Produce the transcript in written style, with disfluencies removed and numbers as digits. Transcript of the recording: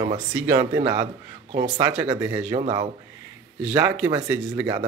Siga Antenado com o SAT HD regional, já que vai ser desligada.